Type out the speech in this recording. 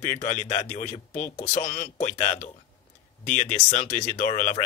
Espiritualidade hoje pouco, só um coitado. Dia de Santo Isidoro Lavrador.